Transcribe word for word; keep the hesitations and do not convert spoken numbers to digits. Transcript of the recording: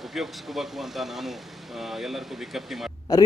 ಉಪಯೋಗಿಸ್ಕೋಬೇಕು ಅಂತ ನಾನು ಎಲ್ಲರಿಗೂ ವಿಜ್ಞಪ್ತಿ.